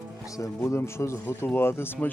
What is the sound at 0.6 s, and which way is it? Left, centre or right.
Speech, left.